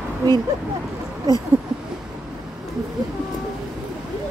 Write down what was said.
Will.